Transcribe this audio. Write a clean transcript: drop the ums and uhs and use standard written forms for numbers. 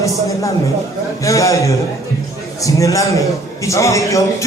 Sinirlenmeyin. Rica ediyorum. Sinirlenmeyin. Hiç gerek yok.